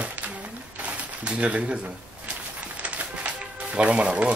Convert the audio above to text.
Ginger लेखिरहेछ। गरम बनाएको।